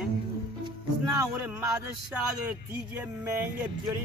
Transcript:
It's now with the mother shout out to DJ man, in the building.